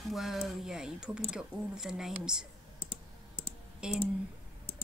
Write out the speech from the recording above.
Well, yeah, you probably got all of the names in.